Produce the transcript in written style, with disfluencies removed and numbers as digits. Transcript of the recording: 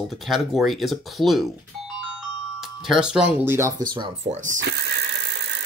The category is a clue. Tara Strong will lead off this round for us.